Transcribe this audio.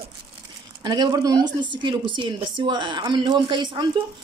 أنا جايبه برده من موس نص كيلو كوسين، بس هو عامل اللي هو مكيس عنده.